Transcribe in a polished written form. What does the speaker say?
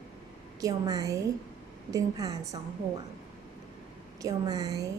เกี่ยวไหม ดึงผ่าน2ห่วง เกี่ยวไหม